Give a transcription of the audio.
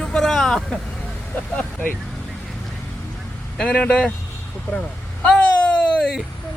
സൂപ്പറാ. എങ്ങനെയുണ്ട്? സൂപ്പറാണ്. ഓയ്.